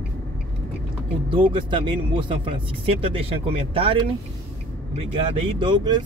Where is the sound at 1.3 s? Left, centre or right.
Centre.